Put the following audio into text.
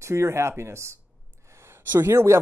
to your happiness. So here we have